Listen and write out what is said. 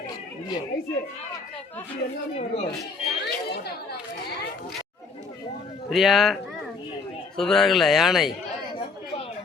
பிரியா, சூப்பராக இருக்குல்ல யானை?